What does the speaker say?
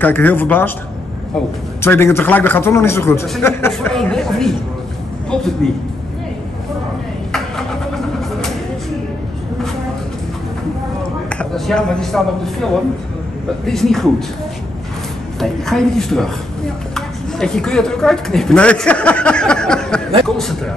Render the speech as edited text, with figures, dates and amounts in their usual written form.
Kijken heel verbaasd. Oh. Twee dingen tegelijk, dat gaat toch nog niet zo goed. Dat is voor één, hè, of niet? Klopt het niet? Dat is jammer, die staan op de film. Maar dit is niet goed. Nee, ik ga eventjes terug. Kun je dat er ook uitknippen? Nee. Nee. Concentratie.